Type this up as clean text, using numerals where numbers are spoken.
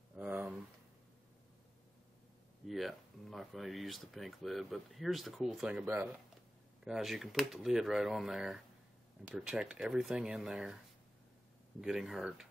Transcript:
Yeah, I'm not going to use the pink lid, but here's the cool thing about it. Guys, you can put the lid right on there and protect everything in there from getting hurt.